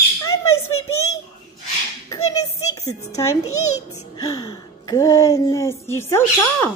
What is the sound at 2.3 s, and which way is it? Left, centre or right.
Speech, centre.